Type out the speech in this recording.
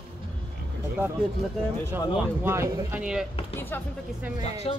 פתחתי אצלכם. וואי, אי אפשר לשים את הכיסא.